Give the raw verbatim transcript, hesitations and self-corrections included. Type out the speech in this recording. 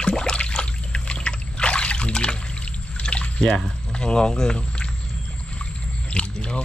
Dạ. Ngon ghê luôn. Nó.